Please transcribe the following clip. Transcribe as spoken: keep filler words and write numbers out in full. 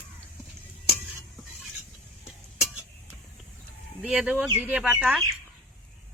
দিয়ে দেবো জিরে বাটা।